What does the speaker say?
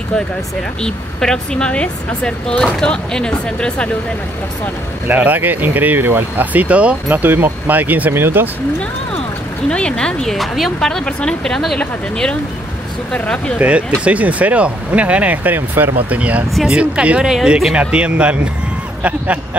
De cabecera. Y próxima vez hacer todo esto en el centro de salud de nuestra zona. La verdad que increíble igual. Así todo, no estuvimos más de 15 minutos. No, y no había nadie. Había un par de personas esperando que los atendieron súper rápido. Te soy sincero, unas ganas de estar enfermo tenía. Sí, hace un calor ahí Y de que me atiendan.